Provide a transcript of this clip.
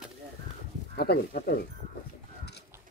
కట్టండి కట్టండి.